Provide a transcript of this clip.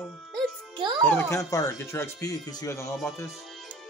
Let's go. Go to the campfire and get your XP in case you guys don't know about this.